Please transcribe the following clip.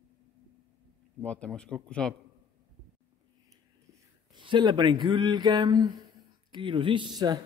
Vaatame, kas kokku saab. Selle panin külge, kiilu sisse.